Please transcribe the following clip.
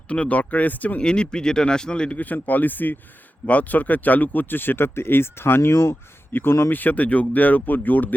দরকার এসেছে এবং এনইপি, যেটা national education policy Bharat সরকার চালু করছে, সেটাতে এই স্থানীয় ইকোনমির সাথে যোগ দেওয়ার উপর জোর।